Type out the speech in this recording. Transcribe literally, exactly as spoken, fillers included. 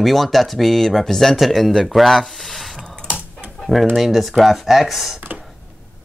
We want that to be represented in the graph. We're gonna name this graph X.